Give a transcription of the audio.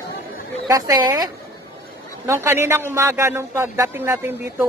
Kasi, nung kaninang umaga, nung pagdating natin dito,